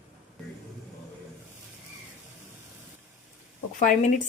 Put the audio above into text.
ఒక 5 మినిట్స్.